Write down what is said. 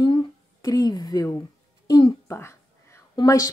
Incrível, ímpar, uma